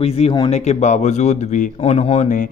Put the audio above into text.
Busy होने के बावजूद भी उन्होंने।